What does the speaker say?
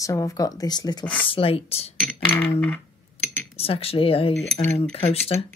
So I've got this little slate. It's actually a coaster.